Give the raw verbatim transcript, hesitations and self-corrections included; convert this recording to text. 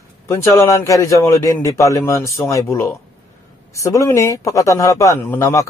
Pencalonan Khairy Jamaluddin di Parlimen Sungai Buloh. Sebelum ini, Pakatan Harapan menamakan